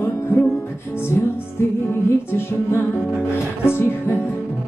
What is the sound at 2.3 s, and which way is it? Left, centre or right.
Music, left.